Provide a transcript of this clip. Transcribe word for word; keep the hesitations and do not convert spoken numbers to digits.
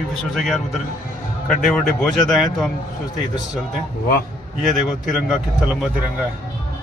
फिर सोचा कि यार उधर खड्डे वड्डे बहुत ज़्यादा हैं, तो हम सोचते हैं इधर से चलते हैं। वाह, ये देखो तिरंगा, कितना लंबा तिरंगा है।